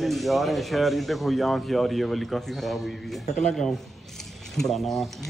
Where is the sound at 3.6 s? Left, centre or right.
Centre.